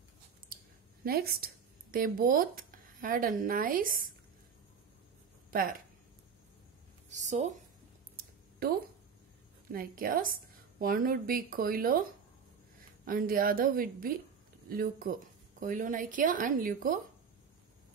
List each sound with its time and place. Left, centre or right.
1.0 s speech: right
5.5 s speech: right
7.1 s speech: right
9.7 s speech: right
13.0 s speech: right